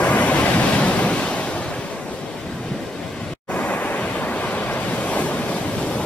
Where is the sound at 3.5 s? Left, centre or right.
Left.